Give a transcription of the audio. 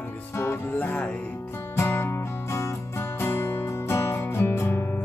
Is for the light.